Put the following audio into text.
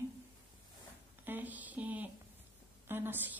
Έχει ένα σχέδιο.